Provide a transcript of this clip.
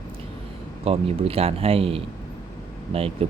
ก็มีบริการให้ ในเกือบ